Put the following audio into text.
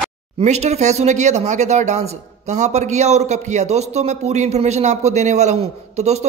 Mister Faisu ने किया धमाकेदार डांस, कहां पर किया और कब किया, दोस्तों मैं पूरी इन्फॉर्मेशन आपको देने वाला हूं। तो दोस्तों।